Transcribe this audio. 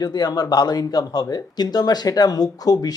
আমার ভালো ইনকাম হবে, কিন্তু আমার সেটা মুখ্য বিষয়।